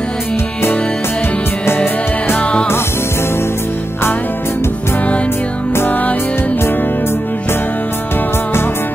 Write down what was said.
Yeah. I can find you my illusion.